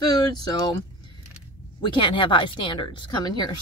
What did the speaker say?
Food, so we can't have high standards coming here.